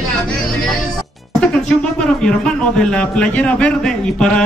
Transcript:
Esta canción va para mi hermano de la playera verde y para